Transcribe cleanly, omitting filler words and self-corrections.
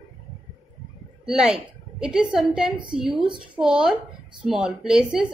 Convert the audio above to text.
Like, it is sometimes used for small places.